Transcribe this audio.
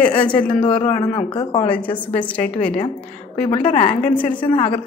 ചെല്ലുന്തോറുമാണ് നമുക്ക് കോളേജസ് ബെസ്റ്റായിട്ട് വരിക. അപ്പോൾ ഇവളുടെ റാങ്ക് അനുസരിച്ച് നാഗർ.